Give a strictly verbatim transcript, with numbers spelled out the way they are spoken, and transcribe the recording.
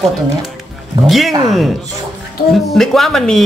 กดตรงเนี้ย ยิ่ง นึกว่ามันมี